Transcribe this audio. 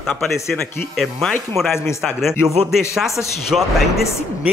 Tá aparecendo aqui, é Mike Moraes no Instagram. E eu vou deixar essa XJ ainda esse mês.